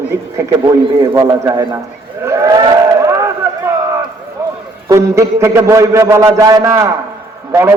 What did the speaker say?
দিক থেকে বইবে বলা যায় না, কোন দিক থেকে বইবে বলা যায় না। বড়।